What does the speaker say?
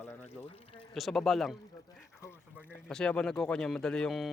Doon sa baba lang. Kasi habang nagkukuha niya, madali yung